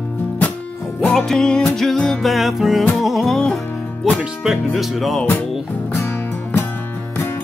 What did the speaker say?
I walked into the bathroom, wasn't expecting this at all.